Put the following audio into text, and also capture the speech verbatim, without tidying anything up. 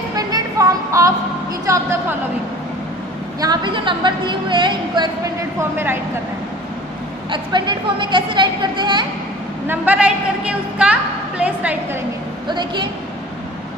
Expanded form of each of the following. यहाँ पे जो नंबर दिए हुए हैं, इनको एक्सपेंडेड फॉर्म में राइट करना है। एक्सपेंडेड फॉर्म में कैसे राइट करते हैं? नंबर राइट करके उसका प्लेस राइट करेंगे। तो देखिए।